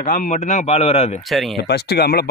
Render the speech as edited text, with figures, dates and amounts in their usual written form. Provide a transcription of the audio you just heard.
காம்பு மட்டும்தாங்க பால் வராது. சரிங்க. ஃபர்ஸ்ட் காம்பில்.